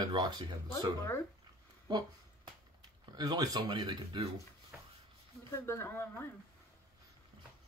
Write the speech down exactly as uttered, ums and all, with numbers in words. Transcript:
And Roxy had the soda. What word? Well, there's only so many they could do. You could have been the only one.